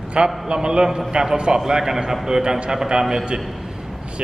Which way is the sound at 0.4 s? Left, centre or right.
Right.